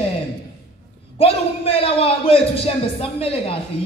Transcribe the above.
Kodwa ukumela kwethu uShembe sisamele kahle.